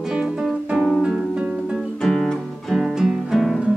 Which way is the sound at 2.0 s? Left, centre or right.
Centre.